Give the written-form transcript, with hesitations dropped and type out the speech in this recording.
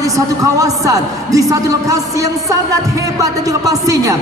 Di satu kawasan, di satu lokasi yang sangat hebat dan juga pastinya.